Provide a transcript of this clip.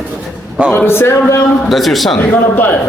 Oh, You sell them? That's your son. You're gonna buy.